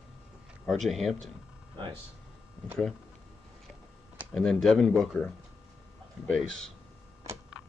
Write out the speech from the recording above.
RJ Hampton. Nice. Okay. And then Devin Booker, base.